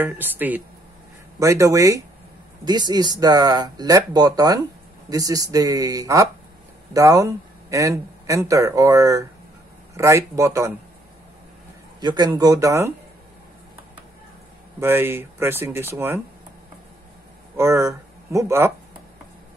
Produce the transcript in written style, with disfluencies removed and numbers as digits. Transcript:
State. By the way, this is the left button. This is the up, down, and enter or right button. You can go down by pressing this one or move up.